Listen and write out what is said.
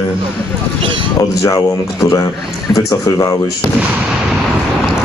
Oddziałom, które wycofywały się.